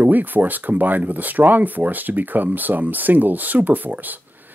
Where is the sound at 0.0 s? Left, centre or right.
Right.